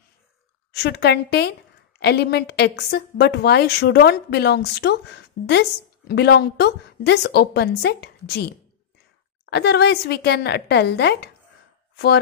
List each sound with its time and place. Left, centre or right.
0.7 s a woman's voice: left
9.5 s a woman's voice: left